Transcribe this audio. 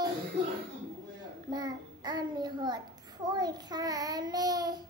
Mak ami hot fui kha me.